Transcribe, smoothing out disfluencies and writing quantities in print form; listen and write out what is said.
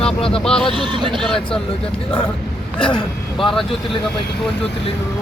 आपण आता 12 ज्योतिर्लिंग करायचं चाललोय. त्यातली 12 ज्योतिर्लिंगापैकी दोन ज्योतिर्लिंग.